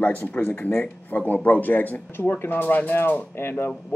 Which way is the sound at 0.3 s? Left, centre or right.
Left.